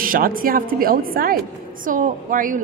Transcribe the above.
Shot, you have to be outside. So are you?